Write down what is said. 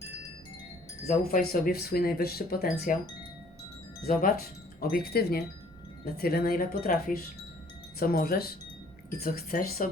Zaufaj sobie w swój najwyższy potencjał. Zobacz obiektywnie, na tyle, na ile potrafisz, co możesz i co chcesz sobie.